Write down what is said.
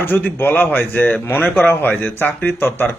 যদি বলা হয় যে মনে করা হয় যে চাকরি তার